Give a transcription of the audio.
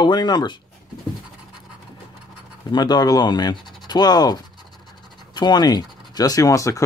Winning numbers. Leave my dog alone, man. 12, 20. Jesse wants to cook.